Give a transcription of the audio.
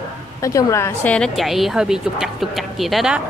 Nói chung là xe nó chạy hơi bị trục trặc gì đó đó.